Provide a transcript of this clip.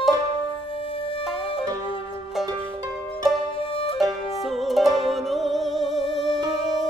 その。